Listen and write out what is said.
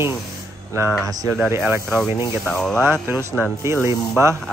Nah, hasil dari electrowinning kita olah, terus nanti limbah